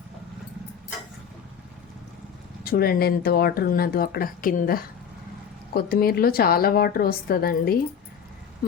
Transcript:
చూడండి ఎంత వాటర్ ఉన్నదో అక్కడ కింద. కొత్తిమీరలో చాలా వాటర్ వస్తుందండి.